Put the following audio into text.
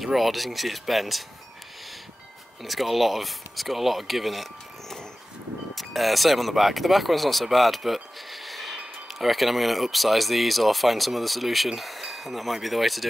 Rod, as you can see, it's bent, and it's got a lot of give in it. Same on the back. The back one's not so bad, but I reckon I'm going to upsize these or find some other solution, and that might be the way to do